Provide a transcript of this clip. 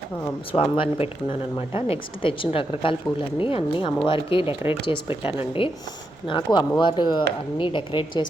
స్వామివారిని పెట్టుకున్నాను అనమాట. నెక్స్ట్ తెచ్చిన రకరకాల పూలన్నీ అన్నీ అమ్మవారికి డెకరేట్ చేసి పెట్టానండి. నాకు అమ్మవారు అన్నీ డెకరేట్ చేసి.